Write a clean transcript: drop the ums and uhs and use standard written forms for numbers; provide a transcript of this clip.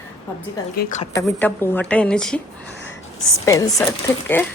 ভাবছি কালকে খাট্টা মিঠা পোহাটা এনেছি স্পেন্সার থেকে।